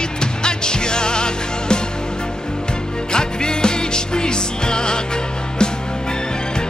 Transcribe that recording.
Очаг, как вечный знак.